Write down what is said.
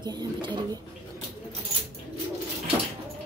गए हैं बेचारे भी।